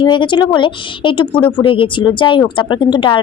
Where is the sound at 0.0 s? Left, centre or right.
Centre.